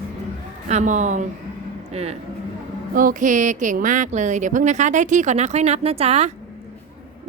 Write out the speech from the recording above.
มอง โอเคเก่งมากเลย เดี๋ยวเพิ่งนะคะ ได้ที่ก่อนนะค่อยนับนะจ๊ะ